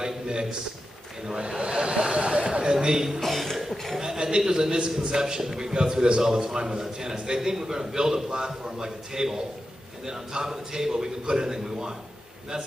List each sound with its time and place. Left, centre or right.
0.0 s a sound: right
1.2 s a man's voice: right
1.7 s vehicle: right
2.1 s a sound: right
3.2 s cough: centre
4.0 s a man's voice: right